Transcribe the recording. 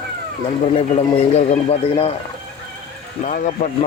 நண்பர்களே, இப்போ நம்ம எங்கே இருக்கோம்னு பார்த்தீங்கன்னா நாகப்பட்டினம்.